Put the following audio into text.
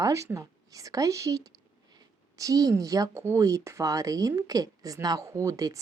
Уважно і скажіть, тінь якої тваринки знаходиться